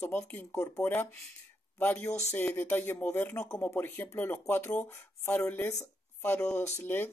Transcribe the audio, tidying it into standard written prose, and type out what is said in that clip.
Mod que incorpora varios detalles modernos, como por ejemplo los cuatro faros LED.